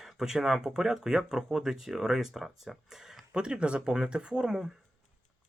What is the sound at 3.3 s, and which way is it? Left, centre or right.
Speech, centre.